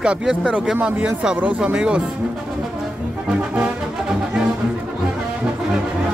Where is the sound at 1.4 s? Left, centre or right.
Right.